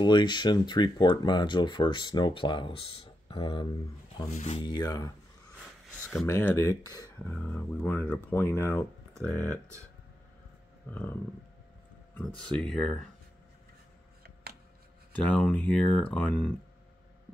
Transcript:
Installation 3-port module for snowplows. On the schematic, we wanted to point out that, let's see here, down here on